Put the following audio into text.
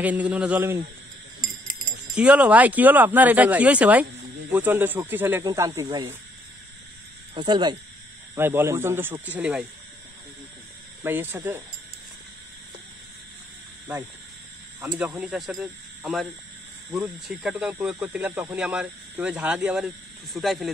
কিন্তু জলে। কি হলো ভাই, কি হলো আপনার? এটা কি হয়েছে ভাই? প্রচন্ড শক্তিশালী একজন তান্ত্রিক ভাই। ফয়সাল ভাই, ভাই বলেন। প্রচন্ড শক্তিশালী ভাই। ভাই এর সাথে ভাই আমি যখনই তার সাথে আমার গুরু শিক্ষাটুকু আমি প্রয়োগ করতে গেলাম, তখনই আমার কেউ ঝাড়া দিয়ে আমার ছুটাই ফেলে।